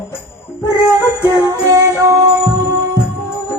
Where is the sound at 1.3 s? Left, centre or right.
Right.